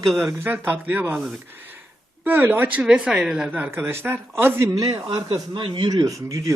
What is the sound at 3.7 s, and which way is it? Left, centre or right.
A man's voice, right.